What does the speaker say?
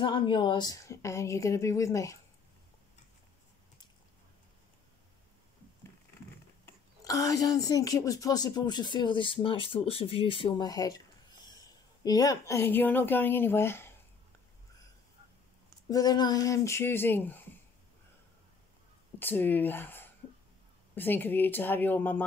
That I'm yours and you're going to be with me. I don't think it was possible to feel this much thoughts of you fill my head. Yep, and you're not going anywhere. But then I am choosing to think of you, to have you on my mind.